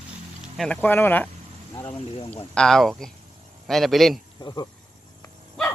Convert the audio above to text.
Yan, nakuha naman ha. Naraman dito ang kwan. Ah, okay. Ay, nabilin.